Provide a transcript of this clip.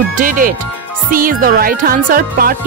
Did it. C is the right answer. Party.